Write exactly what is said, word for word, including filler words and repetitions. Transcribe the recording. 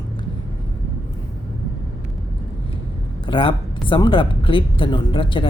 ครับสำหรับคลิปถนนรัชดา